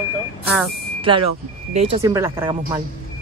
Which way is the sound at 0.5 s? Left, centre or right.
Centre.